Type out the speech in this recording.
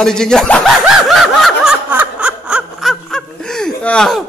Managing yan.